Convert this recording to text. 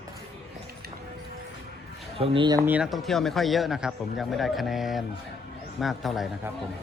ช่วงนี้ยังมีนักท่องเที่ยวไม่ค่อยเยอะนะครับ ผมยังไม่ได้คะแนน มากเท่าไหร่นะครับผม